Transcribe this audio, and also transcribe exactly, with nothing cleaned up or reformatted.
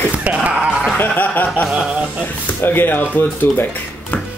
Okay, I'll put two back.